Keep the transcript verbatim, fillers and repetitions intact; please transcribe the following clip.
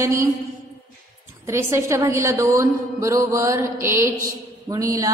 आणि त्रेसष्ट भागीला दोन बरोबर एच गुणिला.